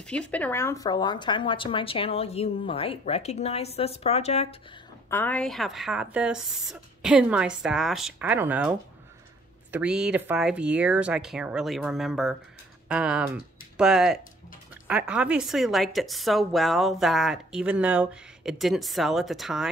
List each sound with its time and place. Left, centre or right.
0.0 s speech: centre
5.1 s a woman's voice: centre